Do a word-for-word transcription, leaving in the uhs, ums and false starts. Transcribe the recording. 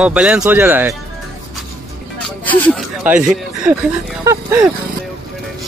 Balance हो जा रहा है।